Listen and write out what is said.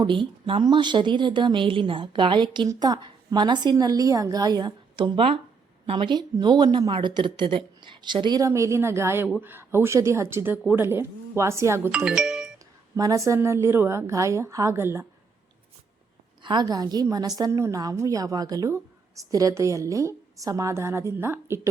ನೋಡಿ, ನಮ್ಮ ಶರೀರದ ಮೇಲಿನ ಗಾಯಕ್ಕಿಂತ ಮನಸ್ಸಿನಲ್ಲಿಯ ಗಾಯ ತುಂಬ ನಮಗೆ ನೋವನ್ನು ಮಾಡುತ್ತಿರುತ್ತದೆ. ಶರೀರ ಮೇಲಿನ ಗಾಯವು ಔಷಧಿ ಹಚ್ಚಿದ ಕೂಡಲೇ ವಾಸಿಯಾಗುತ್ತದೆ. ಮನಸ್ಸಿನಲ್ಲಿರುವ ಗಾಯ ಹಾಗಲ್ಲ. ಹಾಗಾಗಿ ಮನಸ್ಸನ್ನು ನಾವು ಯಾವಾಗಲೂ ಸ್ಥಿರತೆಯಲ್ಲಿ, ಸಮಾಧಾನದಿಂದ ಇಟ್ಟು.